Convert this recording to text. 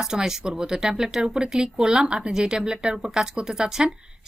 Customise করব। তো টেমপ্লেটটার উপরে ক্লিক করলাম, আপনি যেই টেমপ্লেটটার উপর কাজ করতে চাচ্ছেন।